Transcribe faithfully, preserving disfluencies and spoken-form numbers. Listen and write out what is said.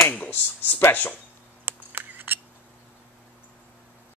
Angles Special.